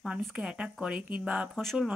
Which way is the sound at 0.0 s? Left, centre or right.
Centre.